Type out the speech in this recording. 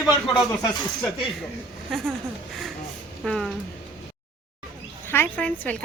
ಮಾಡ್ಕೊಡೋದು ಸತೀಶ್. ಹಾಂ, hi friends, welcome.